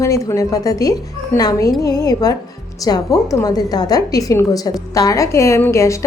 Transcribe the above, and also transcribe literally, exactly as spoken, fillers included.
ধনে পাতা দিয়ে নামিয়ে নিয়ে এবার যাব তোমাদের দাদার টিফিন গোছাতে। তার আগে আমি গ্যাসটা।